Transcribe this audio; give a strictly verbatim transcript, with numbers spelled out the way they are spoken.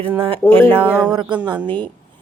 എല്ലാവർക്കും നന്ദി.